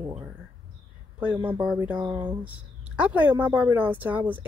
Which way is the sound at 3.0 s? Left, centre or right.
Centre.